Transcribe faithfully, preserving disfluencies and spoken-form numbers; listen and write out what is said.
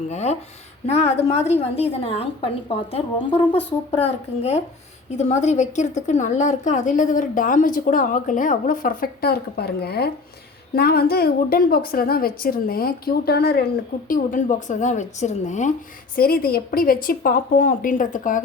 நான் அது மாதிரி வந்து இதை நான் ஹேங் பண்ணி பார்த்தேன். ரொம்ப ரொம்ப சூப்பராக இருக்குங்க. இது மாதிரி வைக்கிறதுக்கு நல்லா இருக்குது. அது இல்லாத ஒரு டேமேஜ் கூட ஆகலை, அவ்வளோ பர்ஃபெக்டாக இருக்குது பாருங்கள். நான் வந்து உட்டன் பாக்ஸில் தான் வச்சுருந்தேன். க்யூட்டான ரெண்டு குட்டி உட்டன் பாக்ஸில் தான் வச்சுருந்தேன். சரி, இதை எப்படி வச்சு பார்ப்போம் அப்படின்றதுக்காக.